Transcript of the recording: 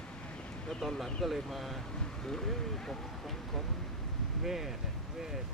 แล้วตอนหลังก็เลยมาดูเอ๊ะของแม่เนี่ยแม่